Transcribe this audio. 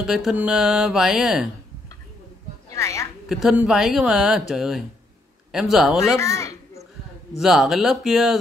Cái thân váy ấy. Như này á? Cái thân váy cơ mà, trời ơi. Em dở một lớp, dở cái lớp kia.